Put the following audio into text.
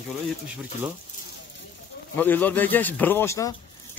Kilo 71 kilo. Eldorbek aka, bir boshdan.